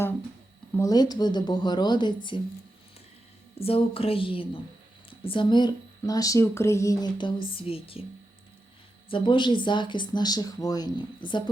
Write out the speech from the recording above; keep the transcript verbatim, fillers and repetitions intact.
Молитви до Богородиці за Україну, за мир нашій Україні та у світі, за Божий захист наших воїнів, за